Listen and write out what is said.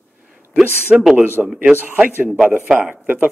This symbolism is heightened by the fact that the